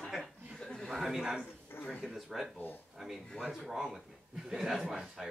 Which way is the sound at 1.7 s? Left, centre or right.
Left.